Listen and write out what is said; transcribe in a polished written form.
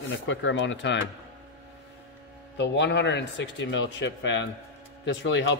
In a quicker amount of time. The 160 mil chip fan, this really helps.